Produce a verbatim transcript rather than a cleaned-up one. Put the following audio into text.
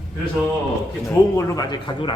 그래서 이렇게 좋은 걸로 만약에 가격을.